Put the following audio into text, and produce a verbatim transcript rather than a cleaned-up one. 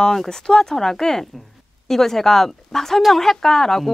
그 스토아 철학은 음. 이걸 제가 막 설명을 할까라고.